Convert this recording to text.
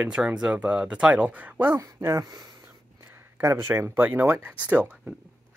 In terms of the title, well, yeah, kind of a shame. But you know what? Still,